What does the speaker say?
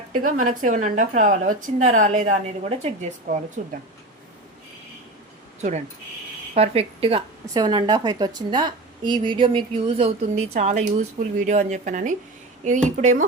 కరెక్ట్గా మనకు 7.5 రావాలి. వచ్చిందా రాలేదా అనేది కూడా చెక్ చేసుకోవాలి. చూద్దాం. చూడండి, పర్ఫెక్ట్గా 7.5 అయితే వచ్చిందా. ఈ వీడియో మీకు యూజ్ అవుతుంది, చాలా యూస్ఫుల్ వీడియో అని చెప్పానని. ఇప్పుడేమో.